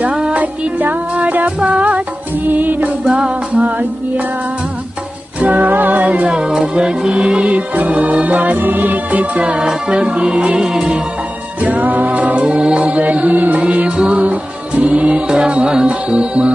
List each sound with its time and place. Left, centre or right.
0.1 s music: centre
0.4 s music: right
3.1 s music: right
5.4 s music: right
6.2 s music: centre
9.6 s music: centre
11.6 s music: right